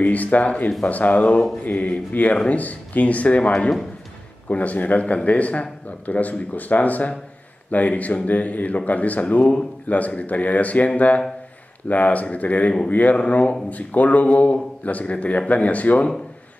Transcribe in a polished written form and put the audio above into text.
Entrevista el pasado viernes 15 de mayo con la señora alcaldesa, la doctora Zuli Costanza, la Dirección Local de Salud, la Secretaría de Hacienda, la Secretaría de Gobierno, un psicólogo, la Secretaría de Planeación.